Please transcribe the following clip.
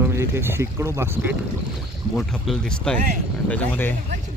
म्हणजे इथे शेकडो बास्केट बोट आपल्याला दिसत आहेत आणि त्याच्यामध्ये.